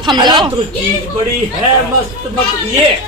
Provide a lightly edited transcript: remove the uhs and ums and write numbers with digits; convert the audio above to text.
थम जाओ। तो चीज बड़ी है मस्त मस्त ये।